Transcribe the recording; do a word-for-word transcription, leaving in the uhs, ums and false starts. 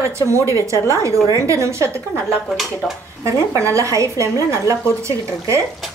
வச்சு மூடி வச்சிடலாம். இது ஒரு ரெண்டு நிமிஷத்துக்கு நல்லா கொதிக்கட்டும். பாருங்க, இப்போ நல்லா ஹை ஃப்ளேமில் நல்லா கொதிச்சுக்கிட்டு இருக்கு.